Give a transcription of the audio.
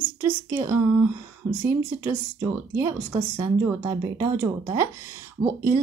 Seamstress जो होती है उसका सन जो होता है, बेटा जो होता है, वो इल।